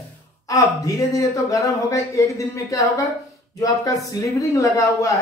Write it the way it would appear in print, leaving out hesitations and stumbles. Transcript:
अब धीरे धीरे तो गर्म हो गए, एक दिन में क्या होगा, जो आपका स्लीव रिंग लगा हुआ।